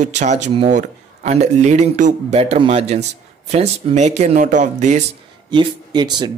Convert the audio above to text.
Charge more and leading to better margins. Friends, make a note of this. If it's